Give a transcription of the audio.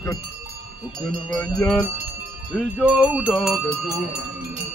Kuën Manyal, ë jɔu dɔ̈k ë jɔu.